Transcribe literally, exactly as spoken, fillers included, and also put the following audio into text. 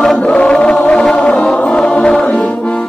Долю.